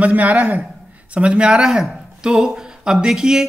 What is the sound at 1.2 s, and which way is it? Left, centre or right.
Speech, centre.